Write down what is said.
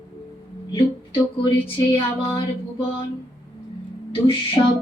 লুপ্ত করেছে আমার ভুবন দুঃস্বপ্ন।